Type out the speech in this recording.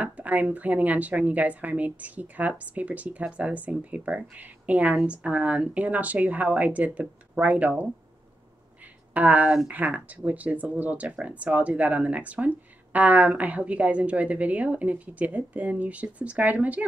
I'm planning on showing you guys how I made teacups, paper teacups out of the same paper, and I'll show you how I did the bridal hat, which is a little different. So I'll do that on the next one. I hope you guys enjoyed the video, and if you did, then you should subscribe to my channel.